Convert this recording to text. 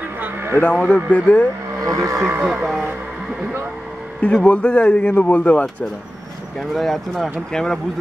এটা আমাদের বেদে ওদের স্নিগ্ধতা। কিছু বলতে চাইছে কিন্তু বলতে পারছে না। ক্যামেরায় আছে না এখন, ক্যামেরা বুঝতে।